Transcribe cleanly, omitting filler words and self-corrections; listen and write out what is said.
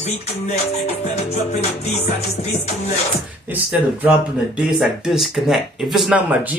Reconnect. Instead of dropping a diss, I just disconnect. Instead of dropping a diss, I disconnect. If it's not my G,